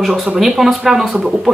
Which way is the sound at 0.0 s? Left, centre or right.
Centre.